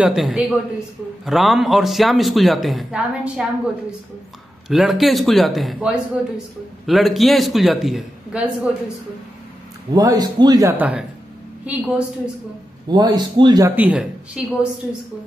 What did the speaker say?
जाते हैं। They go to school. Ram और श्याम स्कूल जाते हैं। Ram and Shyam go to school. लड़के स्कूल जाते हैं। Boys go to school. लड़कियां स्कूल जाती है। Girls go to school. वह स्कूल जाता है। He goes to school. वह स्कूल जाती है। She goes to school.